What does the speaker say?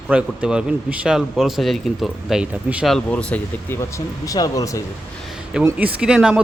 ক্রয় করতে পারবেন। বিশাল বড় সাইজের কিন্তু গাড়িটা, বিশাল বড় সাইজের, দেখতেই পাচ্ছেন বিশাল বড় সাইজের। এবং স্ক্রিনের নাম্বার।